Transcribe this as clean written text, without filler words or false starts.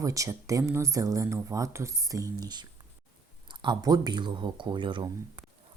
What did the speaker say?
Темно-зеленувато-синій або білого кольору.